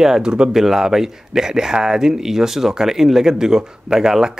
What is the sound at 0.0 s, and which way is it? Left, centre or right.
A man's voice, centre.